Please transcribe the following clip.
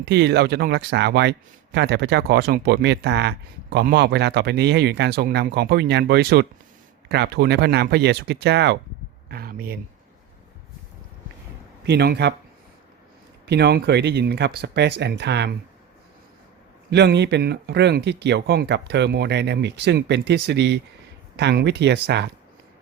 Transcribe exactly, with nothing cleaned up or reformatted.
ที่เราจะต้องรักษาไว้ ข้าแต่พระเจ้าขอทรงโปรดเมตตา ขอมอบเวลาต่อไปนี้ให้อยู่ในการทรงนำของพระวิญญาณบริสุทธิ์ กราบทูลในพระนามพระเยซูคริสต์เจ้า อาเมน พี่น้องครับ พี่น้องเคยได้ยินไหมครับ Space and Time เรื่องนี้เป็นเรื่องที่เกี่ยวข้องกับเทอร์โมไดนามิกซึ่งเป็นทฤษฎีทางวิทยาศาสตร์